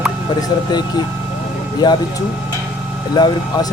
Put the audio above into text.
പരിസരത്തേക്ക് വ്യാപിച്ചു. എല്ലാവരും.